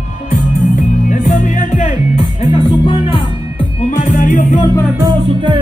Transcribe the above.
Eso, mi gente, esta es su pana, Omar Darío Flor para todos ustedes.